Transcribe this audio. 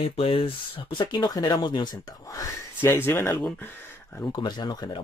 Pues aquí no generamos ni un centavo. Si ven algún comercial no generamos.